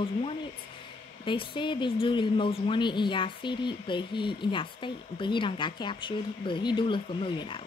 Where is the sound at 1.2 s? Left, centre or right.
Left.